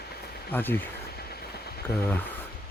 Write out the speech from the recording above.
아직 그.